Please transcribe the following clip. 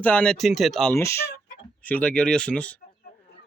Tane tintet almış. Şurada görüyorsunuz.